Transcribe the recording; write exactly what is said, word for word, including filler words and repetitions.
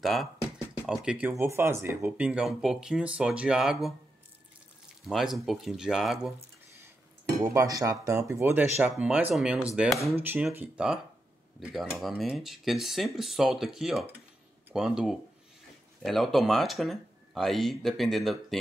Tá? Aí o que que eu vou fazer? Vou pingar um pouquinho só de água, mais um pouquinho de água. Vou baixar a tampa e vou deixar por mais ou menos dez minutinhos aqui, tá? Ligar novamente, que ele sempre solta aqui, ó, quando ela é automática, né? Aí, dependendo do tempo.